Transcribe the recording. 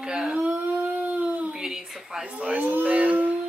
A beauty supply store or something.